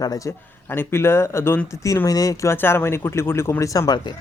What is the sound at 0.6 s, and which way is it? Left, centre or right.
Speech, left.